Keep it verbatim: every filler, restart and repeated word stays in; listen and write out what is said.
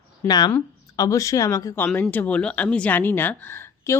নাম অবশ্যই আমাকে কমেন্টে বলো, আমি জানি না। কেউ।